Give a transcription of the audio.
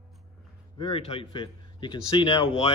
Very tight fit. You can see now why